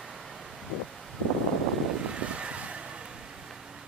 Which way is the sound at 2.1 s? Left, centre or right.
Right.